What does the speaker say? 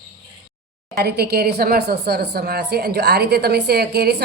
આ રીતે કેરી સમારશો, સરસ સમારાશે. અને જો આ રીતે તમે કેરી